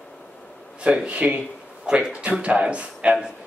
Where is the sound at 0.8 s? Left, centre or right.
Right.